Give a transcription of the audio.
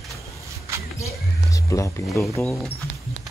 Sebelah pintu tuh.